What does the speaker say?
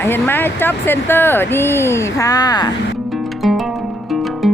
เห็นไหม Jobcenter นี่ค่ะ